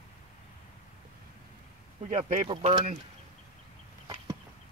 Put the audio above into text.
We got paper burning.